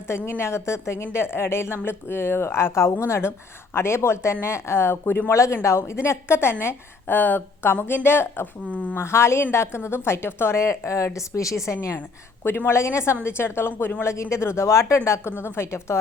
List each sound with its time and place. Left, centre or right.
0.3 s speech: left
1.1 s speech: left
5.3 s speech: left
5.6 s speech: left
7.1 s speech: left
8.7 s speech: left
9.0 s speech: left
10.6 s speech: left
12.5 s speech: left
12.7 s a woman's voice: left
14.0 s a woman's voice: left